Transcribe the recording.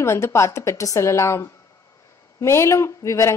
வந்து பார்த்து பெற்று செல்லலாம். மேலும் விவரங்கள்.